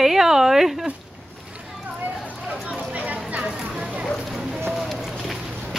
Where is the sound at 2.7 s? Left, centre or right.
Right.